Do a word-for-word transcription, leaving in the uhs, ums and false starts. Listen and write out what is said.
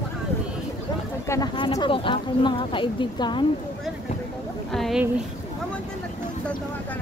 Pagka nahanap ko ang aking mga kaibigan, ay.